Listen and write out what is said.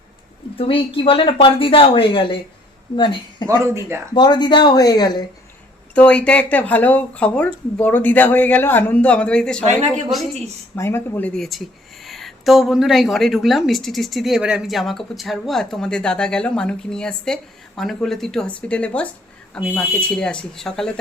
তুমি কি বলে না, পরদিদা হয়ে গেলে, মানে বড় দিদা, বড় দিদাও হয়ে গেলে। তো এটা একটা ভালো খবর, বড় দিদা হয়ে গেল, আনন্দ আমাদের বাড়িতে সবাই খুব মাইমাকে খুশি। বলেছিস? মাইমাকে বলে দিয়েছি। তো বন্ধুরা, এই ঘরে ঢুকলাম মিষ্টি টিষ্টি দিয়ে, এবারে আমি জামা কাপড় ছাড়বো। আর তোমাদের দাদা গেল মানুকে নিয়ে আসতে। মানুকে বলে তুই একটু হসপিটালে বস, আমি মাকে ছেড়ে আসি। সকালে তো।